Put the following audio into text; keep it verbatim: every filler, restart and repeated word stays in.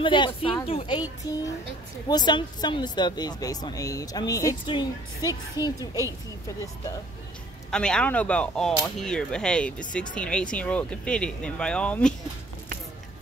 Of that sixteen through eighteen. Well, some some of the stuff is based on age. I mean, sixteen, sixteen through eighteen for this stuff. I mean, I don't know about all here, but hey, if a sixteen or eighteen year old can fit it, then by all means.